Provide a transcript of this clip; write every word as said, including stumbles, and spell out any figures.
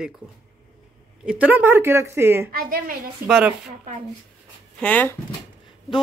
देखो, इतना भर के रखते हैं। आधे मेरे से बर्फ। पानी। हैं।